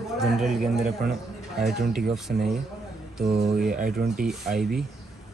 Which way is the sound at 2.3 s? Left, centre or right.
Right.